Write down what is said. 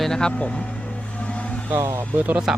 นะครับผม ก็เบอร์โทรศัพท์